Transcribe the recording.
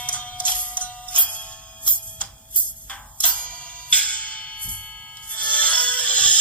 (no speech)